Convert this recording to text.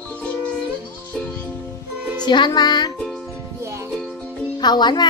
喜欢吗？ Yeah. 好玩吗？